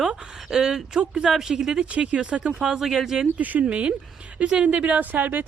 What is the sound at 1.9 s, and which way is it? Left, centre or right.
Speech, right.